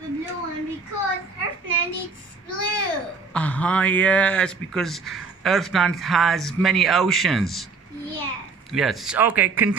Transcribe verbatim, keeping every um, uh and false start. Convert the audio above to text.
The blue one because Earth planet is blue. Uh-huh, yes, because Earth planet has many oceans. Yes. Yes, okay, continue.